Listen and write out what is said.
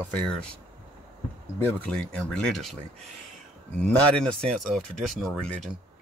Affairs biblically and religiously. Not in the sense of traditional religion.